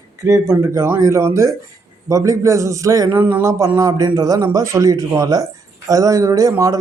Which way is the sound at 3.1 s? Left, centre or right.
Right.